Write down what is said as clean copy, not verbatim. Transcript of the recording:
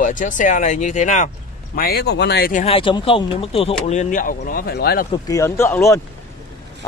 Của chiếc xe này như thế nào? Máy của con này thì 2.0 nhưng mức tiêu thụ nhiên liệu của nó phải nói là cực kỳ ấn tượng luôn.